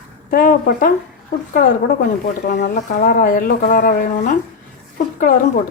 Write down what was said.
தேவைப்பட்டால் food colour கூட கொஞ்சம் போட்டுக்கலாம். நல்லா கலராக எல்லோ கலராக வேணும்னா ஃபுட் கலரும் போட்டு.